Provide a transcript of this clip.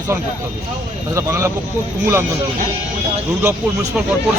করতে হবে। তাছাড়া বাংলা পক্ষ তুমুল আন্দোলন করবে। Durgapur municipal corporation.